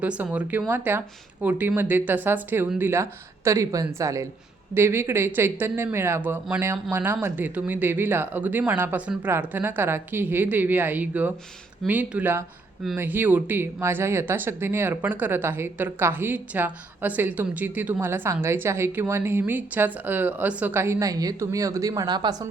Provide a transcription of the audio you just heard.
समोर किंवा त्या ओटीमध्ये तसाच ठेवून दिला तरी पण चालेल. देवीकडे चैतन्य मिळावं मनामध्ये तुम्ही देवीला अगदी मनापासून प्रार्थना करा की हे देवी आई ग, मी तुला ही ओटी माझ्या यथाशक्तीने अर्पण करत आहे. तर काही इच्छा असेल तुमची ती तुम्हाला सांगायची आहे किंवा नेहमी इच्छाच असं काही नाही आहे, तुम्ही अगदी मनापासून.